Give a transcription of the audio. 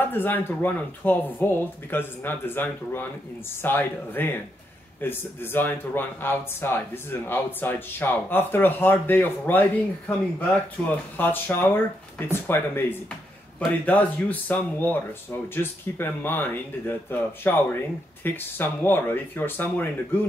Not designed to run on 12 volt because it's not designed to run inside a van. It's designed to run outside. This is an outside shower. After a hard day of riding, coming back to a hot shower, it's quite amazing. But it does use some water, so just keep in mind that showering takes some water. If you're somewhere in the